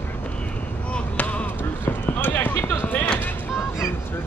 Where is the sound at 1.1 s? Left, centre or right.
Left.